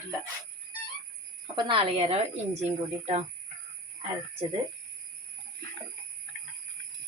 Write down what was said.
അപ്പോൾ നാളികേരം ഇഞ്ചിയും കൂടി കേട്ടോ അരച്ചത്.